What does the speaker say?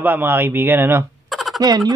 Ba mga kaibigan, ano? Ngayon,